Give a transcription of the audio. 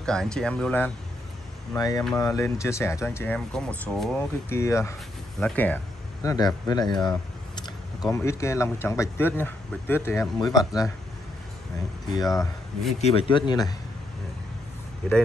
Cả anh chị em yêu lan, hôm nay em lên chia sẻ cho anh chị em có một số cái kia lá kẻ rất là đẹp, với lại có một ít cái long trắng bạch tuyết nhá. Bạch tuyết thì em mới vặt ra. Đấy, thì những cái kia bạch tuyết như này thì đây.